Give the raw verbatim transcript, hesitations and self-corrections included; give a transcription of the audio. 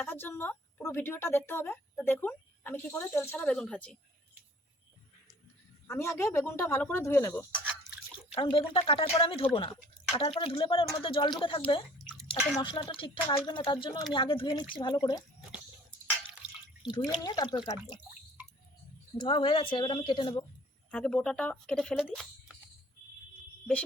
দেখার জন্য পুরো ভিডিওটা দেখতে হবে। তো দেখুন আমি কি করে তেল ছাড়া বেগুন ভাজি। আমি আগে বেগুনটা ভালো করে ধুয়ে নেব, কারণ বেগুনটা কাটার পরে আমি ধোবো না। কাটার পরে ধুলে পরে ওর মধ্যে জল ঢুকে থাকবে, তাতে মশলাটা ঠিকঠাক আসবে না। তার জন্য আমি আগে ধুয়ে নিচ্ছি ভালো করে। ধুয়ে নিয়ে তারপরে কাটবো। ধোয়া হয়ে গেছে, এবার আমি কেটে নেব। আগে বোটাটা কেটে ফেলে দিই। বেশি।